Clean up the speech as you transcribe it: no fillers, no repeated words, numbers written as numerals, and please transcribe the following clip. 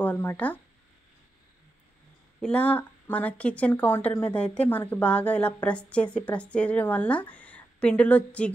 అన్నమాట. ఇలా మన కిచెన్ కౌంటర్ మీద అయితే మనకి బాగా ఇలా ప్రెస్ చేసి ప్రెస్ చేయడం వల్ల పిండిలో.